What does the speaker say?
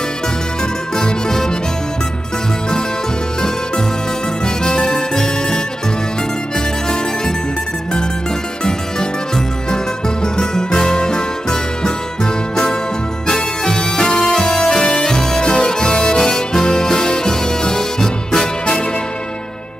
(no speech)